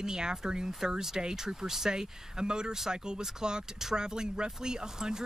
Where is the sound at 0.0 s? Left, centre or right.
Right.